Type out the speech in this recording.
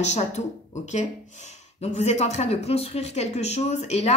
château, ok? Donc, vous êtes en train de construire quelque chose et là,